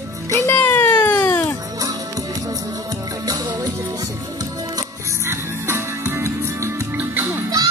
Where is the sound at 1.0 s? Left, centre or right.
Left.